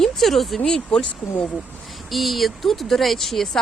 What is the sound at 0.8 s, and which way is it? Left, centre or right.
Speech, left.